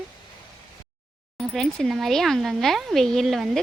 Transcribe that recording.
Friends, இந்த மாதிரி அங்கங்கே வெயிலில் வந்து.